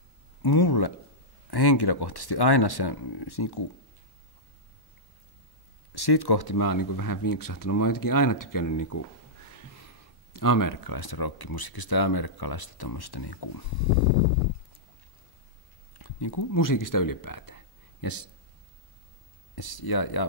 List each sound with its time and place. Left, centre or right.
0.4 s speech: left
5.9 s speech: left
10.3 s speech: left
15.9 s speech: left
19.5 s speech: left